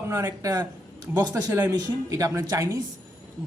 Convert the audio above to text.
আপনার একটা বস্তা সেলাই মেশিন, এটা আপনার চাইনিজ।